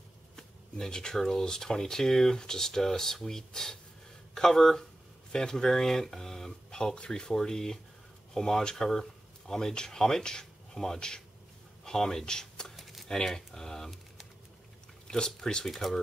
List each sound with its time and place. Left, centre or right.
0.4 s speech: centre
6.7 s speech: centre
12.7 s a sound: centre
15.0 s speech: centre
15.7 s speech: centre